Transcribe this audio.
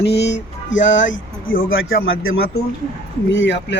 आणि या योगाच्या माध्यमातून मी आपल्या.